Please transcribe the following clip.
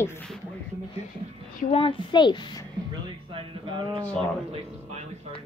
He wants safe. Really excited about it. Sonic.